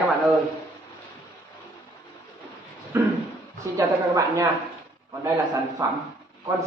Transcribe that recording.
Các bạn ơi. Xin chào tất cả các bạn nha. Còn đây là sản phẩm con.